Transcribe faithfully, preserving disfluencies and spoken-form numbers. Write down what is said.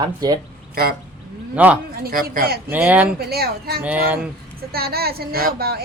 ามเจ็ด ครับ เนาะ อันนี้คลิปแรกที่ แมน ได้ลงไปแล้วทาง แม ช่อง น สตาร์ด้าชาแนลบาว